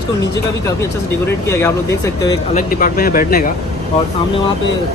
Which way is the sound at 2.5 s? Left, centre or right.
Left.